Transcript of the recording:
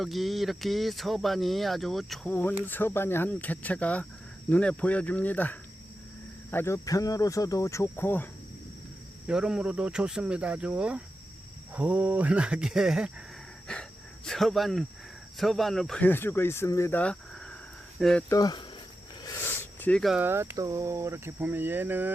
여기 이렇게 서반이 아주 좋은 서반이 한 개체가 눈에 보여줍니다. 아주 편으로서도 좋고 여름으로도 좋습니다. 아주 훤하게 서반을 보여주고 있습니다. 예, 또 제가 또 이렇게 보면 얘는.